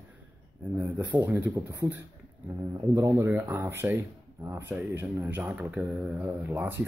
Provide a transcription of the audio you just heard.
En dat volg ik natuurlijk op de voet. Onder andere AFC. AFC is een zakelijke relatie.